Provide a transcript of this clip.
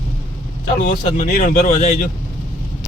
ચાલુ વરસાદમાં નિરણ ભરવા જાય જો.